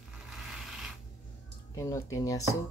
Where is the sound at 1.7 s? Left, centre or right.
Centre.